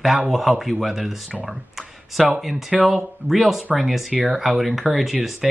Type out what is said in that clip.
That will help you weather the storm. So until real spring is here, I would encourage you to stay